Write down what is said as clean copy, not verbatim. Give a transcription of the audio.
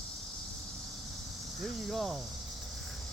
여기가.